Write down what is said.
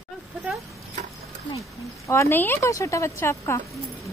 और नहीं है कोई छोटा बच्चा आपका?